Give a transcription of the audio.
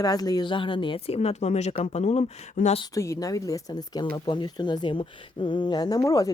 Привезли її за границі, і вона тут між кампанулом в нас стоїть, навіть листя не скинула повністю на зиму. На морозі.